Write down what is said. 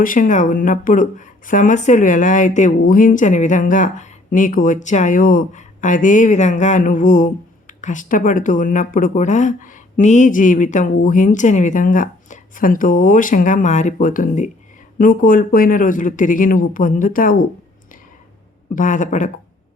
సంతోషంగా ఉన్నప్పుడు సమస్యలు ఎలా అయితే ఊహించని విధంగా నీకు వచ్చాయో, అదే విధంగా నువ్వు కష్టపడుతూ ఉన్నప్పుడు కూడా నీ జీవితం ఊహించని విధంగా సంతోషంగా మారిపోతుంది. నువ్వు కోల్పోయిన రోజులు తిరిగి నువ్వు పొందుతావు. బాధపడకు.